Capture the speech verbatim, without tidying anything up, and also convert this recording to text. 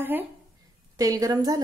आहे. तेल गरम झालं.